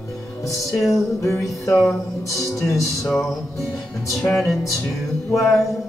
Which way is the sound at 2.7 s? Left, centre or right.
Left.